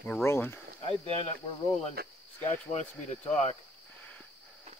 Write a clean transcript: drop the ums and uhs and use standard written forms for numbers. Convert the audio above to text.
We're rolling. Hi, Ben. We're rolling. Scotch wants me to talk.